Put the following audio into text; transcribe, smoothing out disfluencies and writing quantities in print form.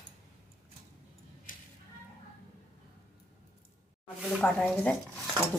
মাছগুলো কাটা হয়ে গেছে।